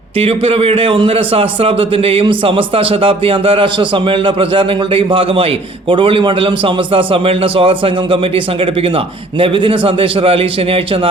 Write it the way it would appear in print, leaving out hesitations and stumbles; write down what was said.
തിരുപ്പിറവിയുടെ 1.5 സഹസ്രാബ്ദത്തിന്റെയും സമസ്ത ശതാബ്ദി അന്താരാഷ്ട്ര സമ്മേളന പ്രചാരണങ്ങളുടെയും ഭാഗമായി കൊടുവള്ളി മണ്ഡലം സമസ്ത സമ്മേളന സ്വാഗത സംഘം കമ്മിറ്റി സംഘടിപ്പിക്കുന്ന നബിദിന സന്ദേശ റാലി ശനിയാഴ്ച.